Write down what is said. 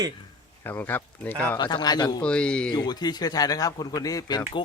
ครับผมครับนี่ก็ เขาทำงานอยู่ อาจารย์ปุ้ย อยู่ที่เชื้อชัยนะครับ คนคนนี้เป็นกุ๊ก